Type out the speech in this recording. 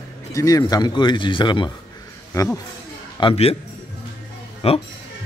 끼니엠 담궈야지, 이 사람아. 어? 안 비해? 어?